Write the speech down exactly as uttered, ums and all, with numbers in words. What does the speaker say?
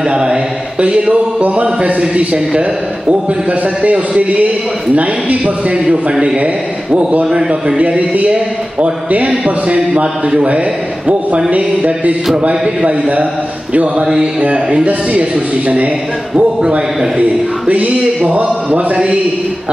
जा रहा है, तो ये लोग common facility centre open कर सकते हैं। उसके लिए नब्बे परसेंट जो फंडिंग है वो गवर्नमेंट ऑफ इंडिया देती है और दस परसेंट मात्र जो है वो funding that is provided by the जो हमारी इंडस्ट्री एसोसिएशन है वो प्रोवाइड करती है। तो ये बहुत बहुत सारी।